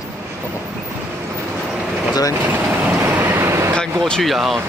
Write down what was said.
我这边看过去了哈。